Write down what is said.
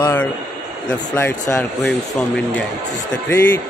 The flights are going from India. It is the great.